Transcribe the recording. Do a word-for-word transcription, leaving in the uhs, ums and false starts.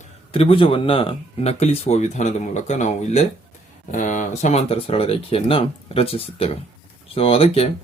ತ್ರಿಭುಜವನ್ನ ನಕಲಿಸುವ ವಿಧಾನದ ಮೂಲಕ ನಾವು ಇಲ್ಲೇ ಆ, ಸಮಾಂತರ ಸರಳ ರೇಖೆಯನ್ನ ರಚಿಸುತ್ತೇವೆ. ಸೊ ಅದಕ್ಕೆ.